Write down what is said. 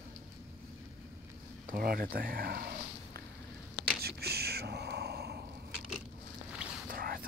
取られたやん。畜生。取られた。